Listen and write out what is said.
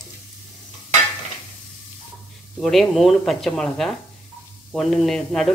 கூடயே 3 பச்சை மிளகா, ஒன்று நடுவில்.